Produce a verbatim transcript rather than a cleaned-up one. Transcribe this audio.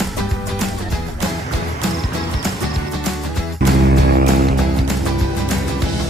(no speech)